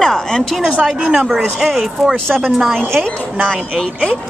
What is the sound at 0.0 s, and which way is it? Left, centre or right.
Speech, centre.